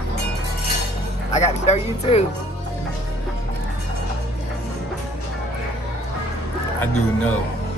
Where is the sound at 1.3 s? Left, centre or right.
Left.